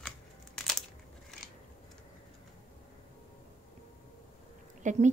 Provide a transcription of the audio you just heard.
Let me